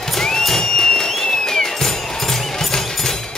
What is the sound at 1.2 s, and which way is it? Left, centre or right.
Music, centre.